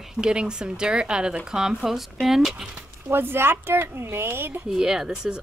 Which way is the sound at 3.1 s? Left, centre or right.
Right.